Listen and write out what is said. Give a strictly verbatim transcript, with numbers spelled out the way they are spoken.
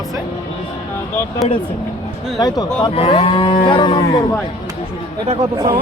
আছে, দরদাম বেড়েছে, তাই তো? তারপরে তেরো নম্বর ভাই, এটা কত চাওয়া?